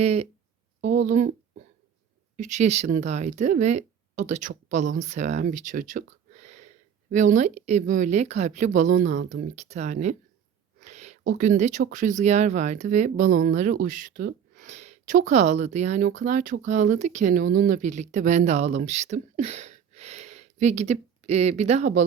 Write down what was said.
Oğlum 3 yaşındaydı ve o da çok balon seven bir çocuk. Ve ona böyle kalpli balon aldım 2 tane. O gün de çok rüzgar vardı ve balonları uçtu. Çok ağladı. Yani o kadar çok ağladı ki hani onunla birlikte ben de ağlamıştım. Ve gidip bir daha balon